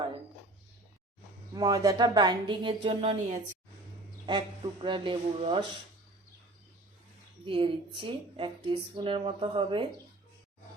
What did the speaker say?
পারেন। ময়দাটা বাইন্ডিংয়ের জন্য নিয়েছি। এক টুকরা লেবুর রস দিয়ে দিচ্ছি, 1 স্পুনের মতো হবে।